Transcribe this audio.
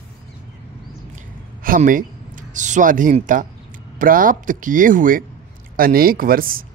हमें स्वाधीनता प्राप्त किए हुए अनेक वर्ष।